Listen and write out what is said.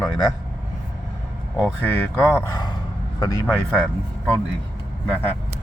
น่อยนะ โอเคก็ คันนี้ไม่แสนต้นอีกนะฮะ